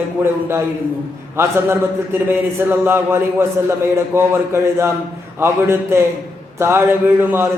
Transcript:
കൂടെ ഉണ്ടായിരുന്നു. ആ സന്ദർഭത്തിൽ തിരുമേനി സല്ലല്ലാഹു അലൈഹി വസല്ലമയുടെ കോവർ കഴുത അവിടുത്തെ താഴെ വീഴുമാറ്.